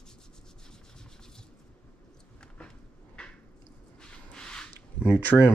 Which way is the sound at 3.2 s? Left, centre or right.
Left.